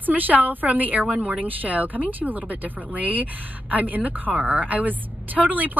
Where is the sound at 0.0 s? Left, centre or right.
Right.